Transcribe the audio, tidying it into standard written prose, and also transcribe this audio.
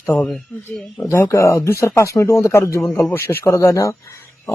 হবে। জি। যাই হোক, 2-4-5 মিনিটের মধ্যে কারোর জীবন গল্প শেষ করা যায় না।